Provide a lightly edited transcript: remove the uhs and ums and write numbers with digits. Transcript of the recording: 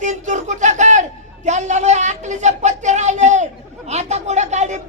तीन चुरकुटाकड त्यांना नाही आकलीचे पत्ते राहिले. आता कुठं गाडी?